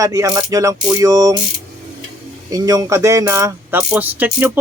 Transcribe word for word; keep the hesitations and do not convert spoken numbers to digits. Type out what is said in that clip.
Iangat nyo lang po yung inyong kadena. Tapos check nyo po.